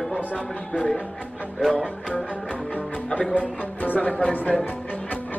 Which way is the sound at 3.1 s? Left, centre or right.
Left.